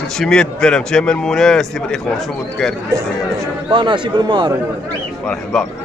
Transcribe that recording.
300 درهم، ثمن مناسب الاخوان. شوفوا الدكار كيفاش داير. panaché بال marron. مرحبا.